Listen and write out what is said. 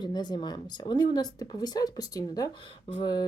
Не займаємося. Вони у нас, типу, висять постійно, да, в